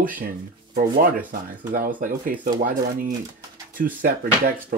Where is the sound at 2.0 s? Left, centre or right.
Right.